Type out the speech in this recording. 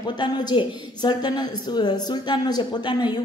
પોતાનો જે સલ્તનત સુલતાનનો જે પોતાનો યુગ.